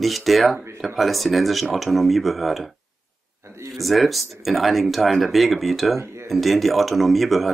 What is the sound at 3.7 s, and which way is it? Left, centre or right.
Speech, centre.